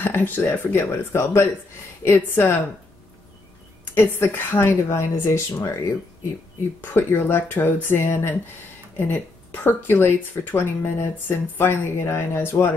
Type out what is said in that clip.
Actually, I forget what it's called, but it's the kind of ionization where you put your electrodes in and it percolates for 20 minutes and finally you get ionized water.